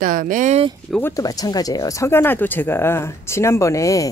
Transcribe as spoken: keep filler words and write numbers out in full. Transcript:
다음에 요것도 마찬가지예요. 석연화도 제가 지난번에